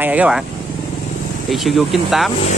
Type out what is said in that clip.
Rồi các bạn. Isuzu 98.